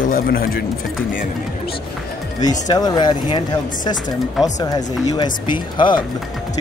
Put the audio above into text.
1150 nanometers. The StellaRAD handheld system also has a USB hub to